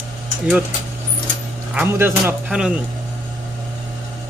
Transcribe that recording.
이거 아무 데서나 파는.